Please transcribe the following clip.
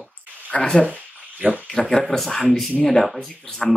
Kang Asep, ya kira-kira keresahan di sini ada apa sih keresahan?